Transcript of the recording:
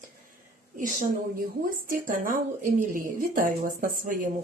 І шановні гості каналу Емілі, вітаю вас на своєму